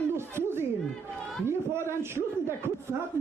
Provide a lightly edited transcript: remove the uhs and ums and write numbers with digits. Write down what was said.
Zusehen. Wir fordern Schluss mit der Kunst.